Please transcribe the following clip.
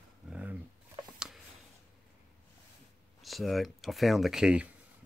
So I found the key.